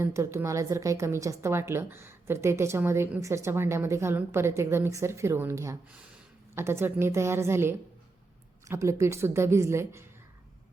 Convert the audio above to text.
नंतर तुम्हाला जर काही कमी जास्त वाटलं तर ते त्याच्यामध्ये मिक्सरच्या भांड्यामध्ये घालून परत एकदा मिक्सर फिरवून घ्या. आता चटणी तयार झाली, आपलं पीठसुद्धा भिजलं आहे.